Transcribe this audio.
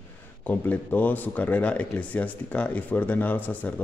Completó su carrera eclesiástica y fue ordenado sacerdote.